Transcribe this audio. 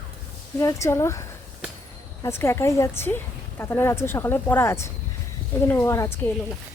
যাক চলো, আজকে একাই যাচ্ছি। তাতানের আজকে সকালে পড়া আছে, এই জন্য ও আর আজকে এলো না।